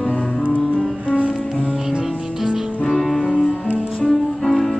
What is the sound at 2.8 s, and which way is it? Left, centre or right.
Music, centre.